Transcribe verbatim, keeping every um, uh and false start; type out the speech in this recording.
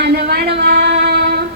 वाढवा.